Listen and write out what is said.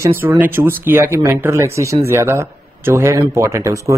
Student ने choose किया कि मेंटल रिलैक्सेशन ज्यादा जो है इंपॉर्टेंट है, उसको।